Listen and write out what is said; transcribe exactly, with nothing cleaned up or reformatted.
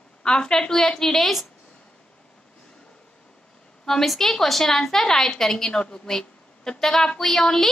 After two या three days हम इसके question answer right करेंगे नोटबुक में। तब तक आपको ये ओनली।